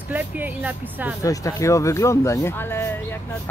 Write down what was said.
Sklepie i napisane. To coś takiego wygląda, nie? Ale jak na.